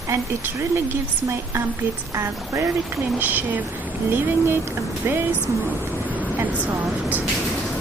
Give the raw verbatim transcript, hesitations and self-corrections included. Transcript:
And it really gives my armpits a very clean shave, leaving it very smooth and soft.